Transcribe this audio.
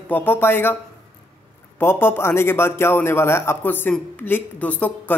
Popup आएगा। Popup आने के बाद क्या होने वाला है, आपको सिंपली दोस्तों।